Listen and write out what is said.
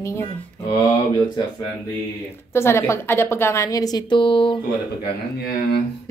Ininya nih. Oh, wheelchair friendly. Terus ada pegangannya di situ. Tuh ada pegangannya.